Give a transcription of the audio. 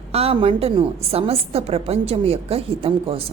ఆ మంటను సమస్త ప్రపంచం యొక్క హితం కోసం.